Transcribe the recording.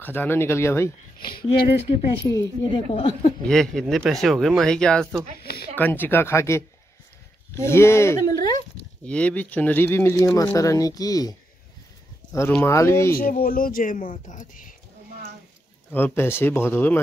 खजाना निकल गया भाई। ये इसके पैसे, ये देखो। ये इतने पैसे हो गए माही के आज तो कंचिका खा के। ये मिल रहा है, ये भी चुनरी भी मिली है माता रानी की और रुमाल भी। बोलो जय माता दी। और पैसे बहुत हो गए।